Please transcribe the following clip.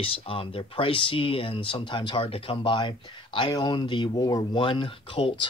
They're pricey and sometimes hard to come by. I own the World War I Colt.